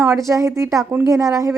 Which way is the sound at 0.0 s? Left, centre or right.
Right.